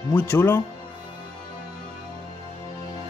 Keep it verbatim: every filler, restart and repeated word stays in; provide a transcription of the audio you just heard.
Muy chulo.